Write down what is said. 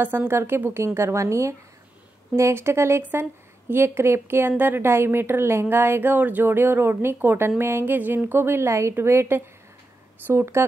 पसंद करके बुकिंग करवानी है। नेक्स्ट कलेक्शन, ये क्रेप के अंदर 2.5 मीटर लहंगा आएगा और जोड़े और ओढ़नी कॉटन में आएंगे। जिनको भी light weight suit का।